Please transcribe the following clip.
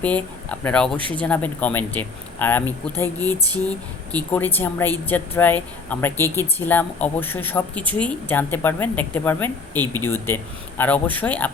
আপনারা অবশ্যই জানাবেন কমেন্টে। আর আমি কোথায় গিয়েছি, কি করেছি আমরা ঈদযাত্রায়, আমরা কে কে ছিলাম, অবশ্যই সব কিছুই জানতে পারবেন, দেখতে পারবেন এই ভিডিওতে। আর অবশ্যই।